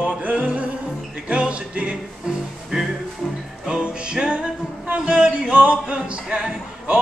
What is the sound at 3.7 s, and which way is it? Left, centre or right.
Music, right.